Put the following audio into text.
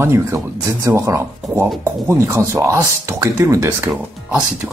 何言うか全然わからん。ここに関しては足溶けてるんですけど、足っていうか。